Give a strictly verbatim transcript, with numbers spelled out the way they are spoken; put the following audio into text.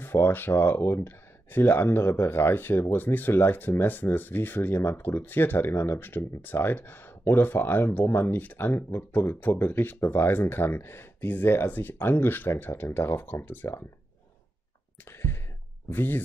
Forscher und viele andere Bereiche, wo es nicht so leicht zu messen ist, wie viel jemand produziert hat in einer bestimmten Zeit oder vor allem, wo man nicht an, vor, vor Gericht beweisen kann, wie sehr er sich angestrengt hat, denn darauf kommt es ja an. Wie